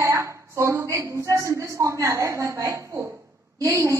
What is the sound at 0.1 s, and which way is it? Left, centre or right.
A woman's voice, right.